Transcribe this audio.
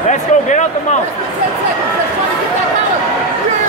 Let's go. Get out the mount.